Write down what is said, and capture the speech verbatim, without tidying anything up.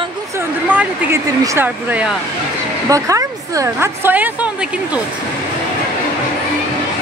Yangın söndürme aleti getirmişler buraya. Bakar mısın? Hadi so- en sondakini tut.